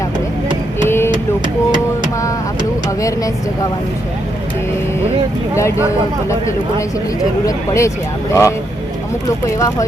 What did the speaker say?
આપણે એ લોકોમાં આપણું અવેરનેસ જગાવવાનું છે કે બ્લડ, મતલબ કે લોકોને જેટલી જરૂરત પડે છે. આપણે અમુક લોકો એવા હોય.